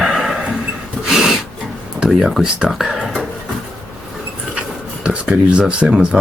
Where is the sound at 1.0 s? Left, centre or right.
Centre.